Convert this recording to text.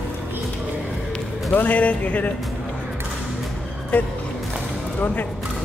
Don't hit it, you hit it. Hit. Don't hit.